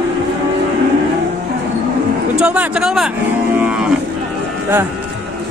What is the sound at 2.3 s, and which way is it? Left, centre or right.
Speech, centre.